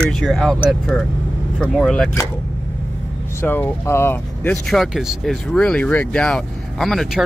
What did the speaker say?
Here's your outlet for more electrical. So this truck is really rigged out. I'm going to turn